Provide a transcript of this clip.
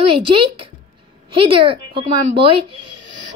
Wait, Jake? Hey there, Pokemon boy.